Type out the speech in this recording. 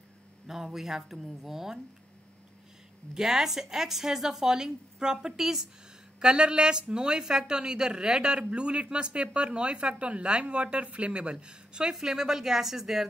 Now we have to move on. Gas X has the following properties: colorless, no effect on either red or blue litmus paper, no effect on lime water, flammable. So if flammable gas is there,